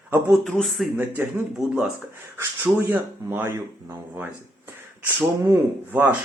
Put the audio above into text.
Або труси натягніть, будь ласка. Що я маю на увазі? Чому ваш